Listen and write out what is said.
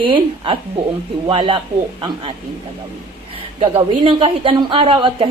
At buong tiwala po ang ating gagawin. Gagawin ng kahit anong araw at kahit